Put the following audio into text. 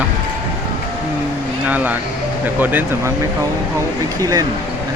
น่ารัก แต่โกลเด้นส่วนมากไม่เขาไม่ขี้เล่นนะ